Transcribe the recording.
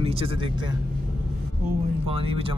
नीचे से देखते हैं, पानी भी जमा।